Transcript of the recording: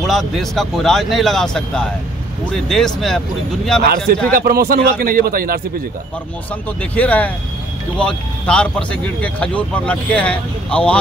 पूरा देश का कोई राज नहीं लगा सकता है, पूरे देश में है, पूरी दुनिया में। आरसीपी का प्रमोशन हुआ कि नहीं, ये बताइए। आरसीपी जी का प्रमोशन तो देख ही रहे हैं कि वो तार पर से गिर के खजूर पर लटके हैं और वहाँ।